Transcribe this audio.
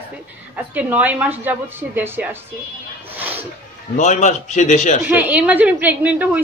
আজকে 9 মাস যাবত সে দেশে আসছে। 9 মাস সে দেশে আসছে। হ্যাঁ, এর মাঝে আমি প্রেগনেন্টও।